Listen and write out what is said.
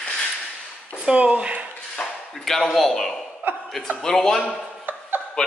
So we've got a wall though. It's a little one, but